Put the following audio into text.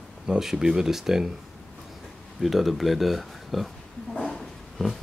Now should be able to stand without the bladder. Huh?